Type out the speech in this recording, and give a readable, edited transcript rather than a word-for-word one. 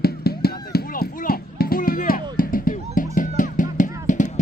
Wracaj, fulo, fulo, fulo, nie!